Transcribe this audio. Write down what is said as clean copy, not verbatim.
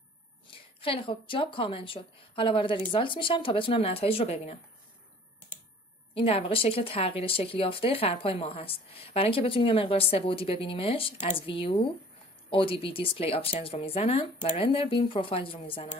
خیلی خب، job کامل شد. حالا وارد result می‌شم تا بتونم نتایج رو ببینم. این در واقع شکل تغییر شکل یافته خرپای ما هست. برای اینکه بتونیم یه مقدار سه بعدی ببینیمش، از view ODB display options رو می‌زنم و render beam profiles رو می‌زنم.